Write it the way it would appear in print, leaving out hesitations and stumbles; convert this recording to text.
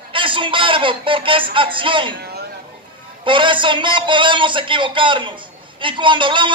Es un verbo porque es acción. Por eso no podemos equivocarnos. Y cuando hablamos